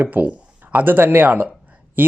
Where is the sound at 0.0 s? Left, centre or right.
Right.